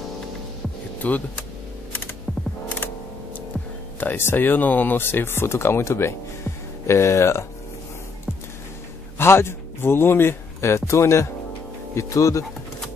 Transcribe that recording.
E tudo. Tá, isso aí eu não sei futucar muito bem. Rádio, volume, tuner e tudo.